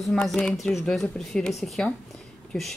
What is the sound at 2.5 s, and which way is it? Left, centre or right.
Speech, centre.